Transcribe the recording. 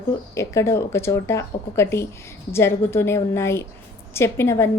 ఎక్కడో ఒకచోట ఒక్కొక్కటి జరుగుతూనే ఉన్నాయి. చెప్పినవన్నీ.